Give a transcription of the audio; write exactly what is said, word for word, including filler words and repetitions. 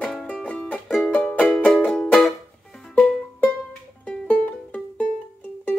(no speech)